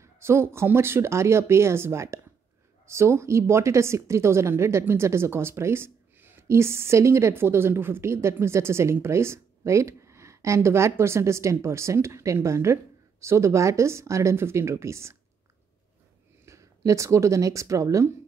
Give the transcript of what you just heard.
So how much should Arya pay as VAT? So he bought it at 3,100. That means that is a cost price. He's selling it at 4,250. That means that's a selling price, right? And the VAT percent is 10%, 10 by 100. So the VAT is 115 rupees. Let's go to the next problem.